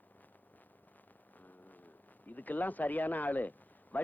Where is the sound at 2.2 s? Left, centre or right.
Left.